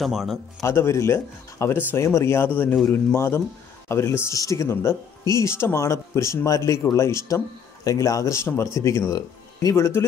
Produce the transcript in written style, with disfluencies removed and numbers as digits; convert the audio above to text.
ഇഷ്ടമാണ്. അതവരിൽ അവർ സ്വയം അറിയാതെ തന്നെ ഒരു ഉന്മാദം അവരിൽ സൃഷ്ടിക്കുന്നുണ്ട്. ഈ ഇഷ്ടമാണ് പുരുഷന്മാരിലേക്കുള്ള ഇഷ്ടം അല്ലെങ്കിൽ ആകർഷണം വർദ്ധിപ്പിക്കുന്നത്. ഇനി വെളുത്തുള്ളി.